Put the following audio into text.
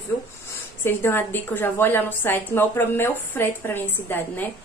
Viu? Vocês dão uma dica, eu já vou olhar no site, mas o problema é o frete pra minha cidade, né?